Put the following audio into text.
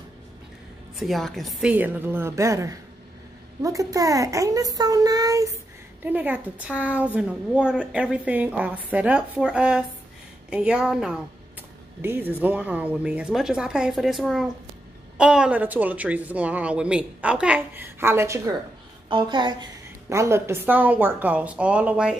So y'all can see it a little better. Look at that. Ain't it so nice? Then they got the towels and the water, everything all set up for us. And y'all know, these is going home with me. As much as I pay for this room, all of the toiletries is going home with me. Okay? Holla at your girl. Okay? Now look, the stonework goes all the way.